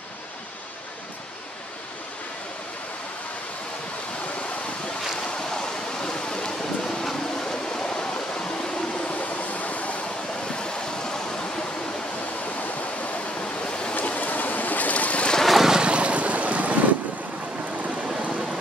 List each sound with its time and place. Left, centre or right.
5.2 s waves: centre
9.1 s waterfall: left
10.6 s a sound: left
12.4 s waterfall: left
13.6 s waves: left
13.9 s a sound: left
15.4 s boat: centre
15.7 s boat: right
17.8 s vehicle: right